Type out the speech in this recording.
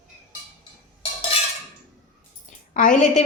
Oil అయితే.